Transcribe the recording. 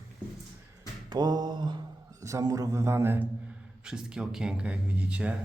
Pozamurowywane wszystkie okienka, jak widzicie.